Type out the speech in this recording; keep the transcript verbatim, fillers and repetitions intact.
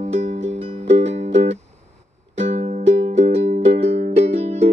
(no speech)